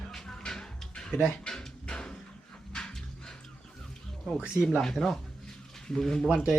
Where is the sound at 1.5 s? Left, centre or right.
Centre.